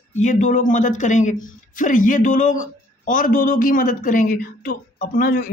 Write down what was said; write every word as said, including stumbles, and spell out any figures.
ये दो लोग मदद करेंगे, फिर ये दो लोग और दो दो की मदद करेंगे, तो अपना जो।